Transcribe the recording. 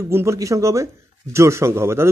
গুণফল কি সংখ্যা হবে? জোড় সংখ্যা হবে। তাহলে।